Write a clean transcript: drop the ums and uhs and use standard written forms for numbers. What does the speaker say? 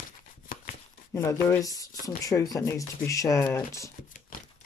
You know, there is some truth that needs to be shared.